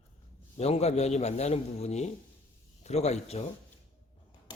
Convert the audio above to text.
면과 면이 만나는 부분이 들어가 있죠.